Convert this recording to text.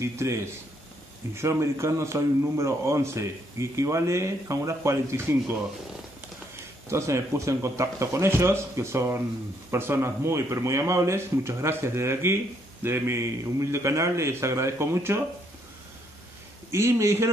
23. Y yo americano soy un número 11 y equivale a unas 45. Entonces me puse en contacto con ellos, que son personas muy pero muy amables. Muchas gracias desde aquí, desde mi humilde canal, les agradezco mucho. Y me dijeron